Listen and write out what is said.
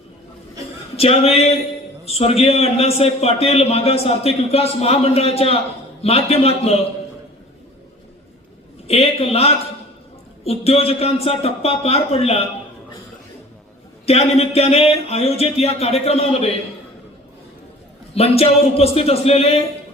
ज्यावेळी स्वर्गीय अण्णासाहेब पाटील मागास आर्थिक विकास महामंडळाच्या माध्यमातून 1 लाख उद्योजकांचा टप्पा पार पडला, त्यानिमित्ताने आयोजित या कार्यक्रमामध्ये मंचावर उपस्थित असलेले.